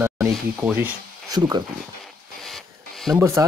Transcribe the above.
बनाने की कोशिश शुरू कर दी है। नंबर 7।